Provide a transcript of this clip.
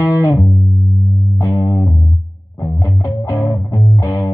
(no speech)